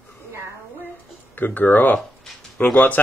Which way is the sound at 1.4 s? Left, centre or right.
Left.